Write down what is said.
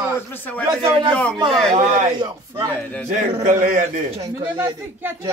You say when you're small, when you're young. Yeah, Gentle lady. Gentle lady.